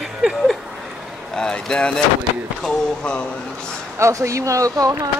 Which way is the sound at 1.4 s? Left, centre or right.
Centre.